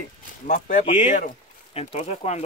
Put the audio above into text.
Más pepa quiero. Entonces cuando